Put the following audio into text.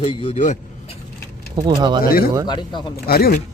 થઈ ગયો જો. કોકો ખાવા હોય. આ રહ્યું ને.